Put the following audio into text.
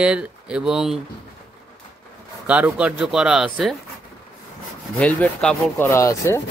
এবং কারুকার্য করা আছে, ভেলভেট কাপড় করা আছে।